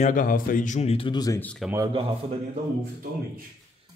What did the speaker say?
A garrafa aí de 1 litro e 200, que é a maior garrafa da linha da Wolf atualmente.